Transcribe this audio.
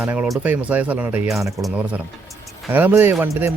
ആനകളോട് famous ആയ സ്ഥലമാണ് കേട്ടോ ഈ ആനക്കുളം എന്ന് പറയുന്ന സ്ഥലം. അങ്ങനെ നമ്മൾ വണ്ടി